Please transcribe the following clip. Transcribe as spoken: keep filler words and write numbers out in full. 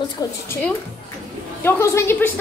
Let's go to two. Yorkos, when you push the